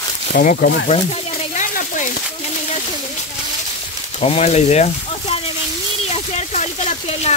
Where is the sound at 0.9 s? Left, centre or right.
Left.